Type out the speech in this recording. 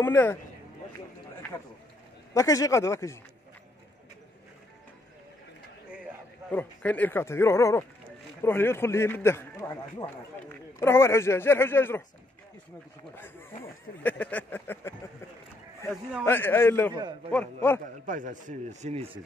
من ذاك يجي قادر، ذاك يجي. روح كاين اركات هذه، روح روح روح روح لي، يدخل لي للداخل. روح وين الحجاج، يا الحجاج روح. اي لا ورا ورا. البايزه سينيسي.